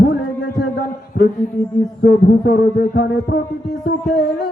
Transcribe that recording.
ভুলে গেছে গান। প্রকৃতি দৃশ্য ধূসর যেখানে, প্রকৃতি সুখে।